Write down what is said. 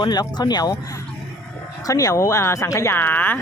แล้วข้าวเหนียวสังขยา